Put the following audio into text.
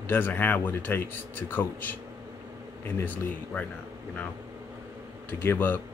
doesn't have what it takes to coach in this league right now, you know, to give up.